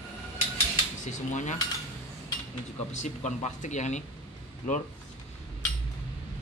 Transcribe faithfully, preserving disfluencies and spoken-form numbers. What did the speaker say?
Besi semuanya. Ini juga besi, bukan plastik yang ini, lur.